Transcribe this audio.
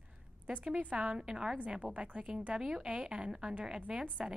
This can be found in our example by clicking WAN under Advanced Settings.